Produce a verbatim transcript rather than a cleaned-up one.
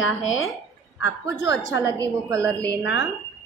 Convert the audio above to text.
है, आपको जो अच्छा लगे वो कलर लेना।